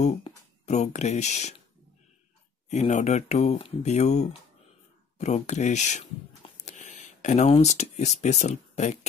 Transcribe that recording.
Progress. In order to view progress. Announced special package.